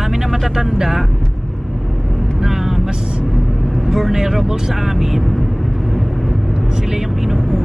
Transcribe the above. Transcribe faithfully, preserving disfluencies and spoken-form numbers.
Amin na matatanda na mas vulnerable sa amin, sila yung inuuna.